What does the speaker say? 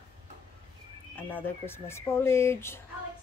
Another Christmas foliage.